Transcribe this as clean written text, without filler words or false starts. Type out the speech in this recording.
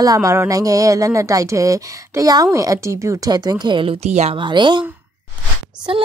လမှာတော့ နိုင်ငံရဲ့လက်နက်တိုက်ထဲ တရားဝင်အတည်ပြုထည့်သွင်းခဲ့တယ်လို့သိရပါတယ်။ ဆက်